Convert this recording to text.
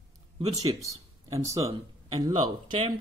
With ships and sun and love,